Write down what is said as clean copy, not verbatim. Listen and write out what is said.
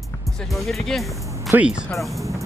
Said you want to get it again? Please. Hold on.